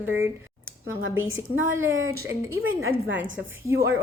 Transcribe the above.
Learn mga basic knowledge and even advanced. If you are